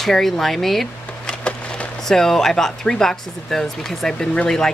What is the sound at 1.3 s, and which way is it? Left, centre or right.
Wood, left.